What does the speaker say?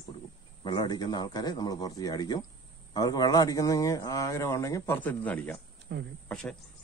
കൊടുക്കും. വെള്ളം അടിക്കുന്ന ആൾക്കാരെ നമ്മൾ പുറത്ത് ചാടിക്കും. അവർക്ക് വെള്ളം അടിക്കുന്നെങ്കിൽ ആഗ്രഹം ഉണ്ടെങ്കിൽ പുറത്തിരുന്ന് അടിക്കാം. പക്ഷെ.